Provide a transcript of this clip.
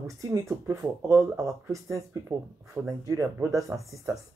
We still need to pray for all our Christian people for Nigeria, brothers and sisters.